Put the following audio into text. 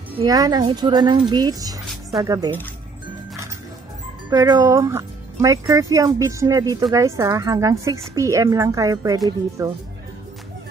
Yan ang itsura ng beach sa gabi. Pero may curfew ang beach nila dito, guys, ha. Hanggang 6 p.m. lang kayo pwede dito.